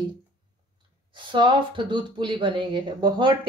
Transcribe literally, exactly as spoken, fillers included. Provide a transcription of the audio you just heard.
Soft दूध पुली बनेंगे, बहुत।